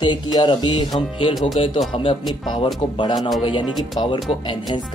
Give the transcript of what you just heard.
हैं कि यार अभी हम फेल हो गए तो हमें अपनी पावर को बढ़ाना होगा, यानी कि पावर को एनहेंस।